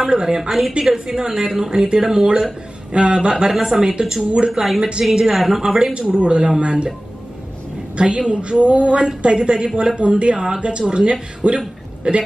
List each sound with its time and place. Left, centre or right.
0.0 s speech: centre
0.4 s a woman's voice: centre; by 4.7 s right
5.1 s a woman's voice: centre
5.6 s speech: centre
7.9 s a woman's voice: right
10.3 s speech: centre
10.6 s speech: right